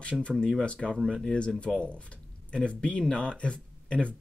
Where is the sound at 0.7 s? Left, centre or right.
Left.